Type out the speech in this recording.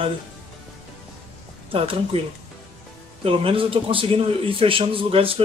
Tá, tranquilo. Pelo menos eu tô conseguindo ir fechando os lugares que eu